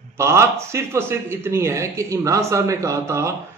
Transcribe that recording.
बात सिर्फ और सिर्फ इतनी है कि इमरान साहब ने कहा था।